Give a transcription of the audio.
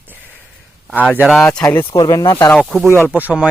আর যারা সাইলেজ করবেন না তারা খুবই অল্প সময়।